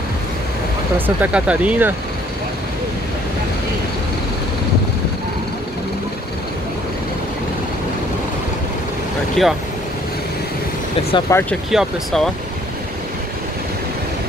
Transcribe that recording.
Para Santa Catarina. Aqui, ó. Essa parte aqui, ó, pessoal, ó.